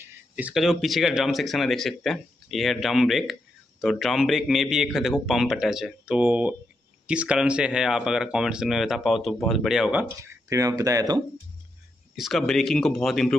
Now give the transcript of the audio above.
इसका जो पीछे का ड्रम सेक्शन है देख सकते हैं, ये है ड्रम ब्रेक। तो ड्रम ब्रेक में भी एक देखो पंप अटैच है, तो किस कारण से है आप अगर कमेंट में बता पाओ तो बहुत बढ़िया होगा। फिर मैं आपको बता देता हूँ, इसका ब्रेकिंग को बहुत इंप्रूव।